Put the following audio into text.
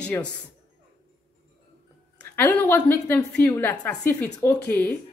I don't know what makes them feel that as if it's okay.